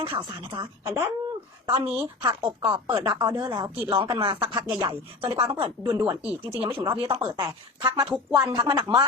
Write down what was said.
ข่าวสารนะจ๊ะแอนแดนตอนนี้ผักอบกรอบเปิดรับออเดอร์แล้วกรีดร้องกันมาสักพักใหญ่ๆ จนดีกว่าต้องเปิดด่วนๆอีก จริงๆ ยังไม่ถึงรอบที่ต้องเปิดแต่ทักมาทุกวันทักมาหนักมาก